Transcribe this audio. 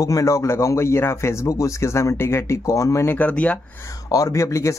में लॉक लगाऊंगा। ये रहा फेसबुक, उसके सामने टिक है, टिक को ऑन मैंने कर दिया। और भी एप्लीकेशन।